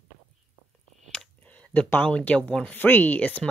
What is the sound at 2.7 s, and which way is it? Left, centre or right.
Speech, left.